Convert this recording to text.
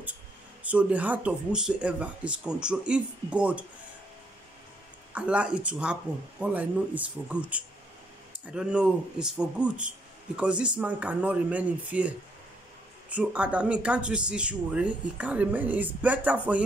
So the heart of whosoever is controlled. If God allow it to happen, all I know is for good. I don't know, it's for good, because this man cannot remain in fear. Throughout, I mean, can't you see Sowore? He can't remain. It's better for him.